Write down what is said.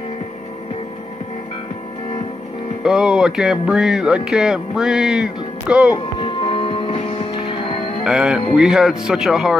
Oh, I can't breathe. I can't breathe. Go. And we had such a hard